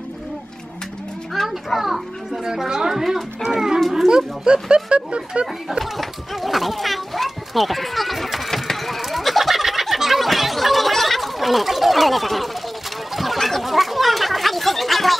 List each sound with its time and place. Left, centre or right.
1.3 s a child's voice: centre; by 5.5 s right
5.7 s children playing: centre
13.1 s chatter: centre